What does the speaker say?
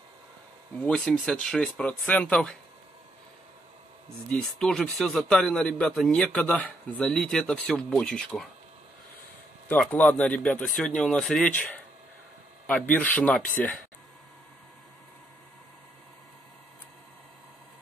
86%. Здесь тоже все затарено, ребята, некогда залить это все в бочечку. Так, ладно, ребята, сегодня у нас речь о биршнапсе.